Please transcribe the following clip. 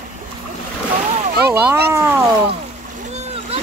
Oh, wow.